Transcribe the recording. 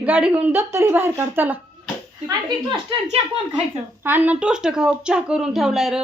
गाडी घेऊन दप्तरही बाहेर काढ, चला. आणि ती टोस्टन चहा कोण खायचं? अण्णा टोस्ट खाऊ, चहा करून ठेवलाय.